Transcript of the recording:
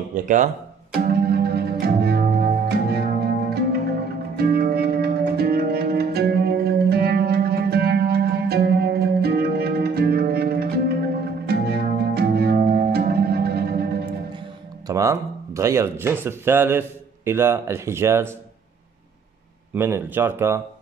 يكا. تمام، تغير الجنس الثالث إلى الحجاز من الجاركا.